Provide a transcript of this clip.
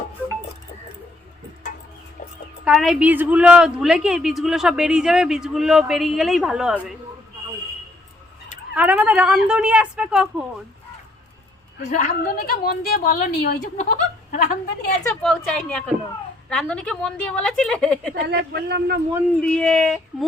কারণ এই বীজগুলো ধুলে কি এই বীজগুলো সব বেরিয়ে যাবে, বীজগুলো বেরিয়ে গেলেই ভালো হবে। আর আমাদের রান্ধুনি আসবে কখন? রান্ধুনিকে মন দিয়ে বলনি, ওই জন্য রান্ধুনি এসে পৌঁছায়নি এখনো। রান্ধুনিকে মন দিয়ে বলেছিলে? তাহলে বললাম না মন দিয়ে।